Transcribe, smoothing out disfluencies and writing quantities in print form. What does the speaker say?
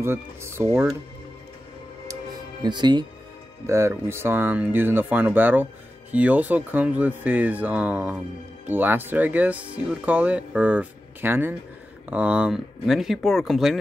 With sword. You can see that we saw him using the final battle. He also comes with his blaster, I guess you would call it, or cannon. Many people are complaining.